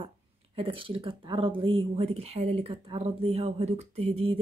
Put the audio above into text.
هذاك الشيء اللي كتعرض ليه وهذيك الحالة اللي كتعرض ليها وهذوك التهديدات.